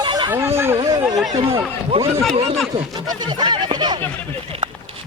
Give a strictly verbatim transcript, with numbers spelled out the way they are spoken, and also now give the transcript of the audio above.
ಉತ್ತಮ. ಓಡ್ದಷ್ಟು, ಓಡ್ದಷ್ಟು.